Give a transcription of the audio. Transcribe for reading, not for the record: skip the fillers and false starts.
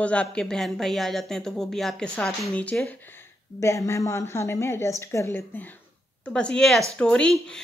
आपके बहन भाई आ जाते हैं तो वो भी आपके साथ ही नीचे मेहमान खाने में एडजस्ट कर लेते हैं। तो बस ये है स्टोरी।